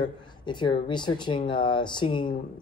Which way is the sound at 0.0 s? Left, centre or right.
Centre.